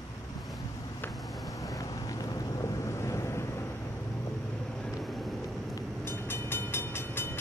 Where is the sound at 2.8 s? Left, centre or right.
Left.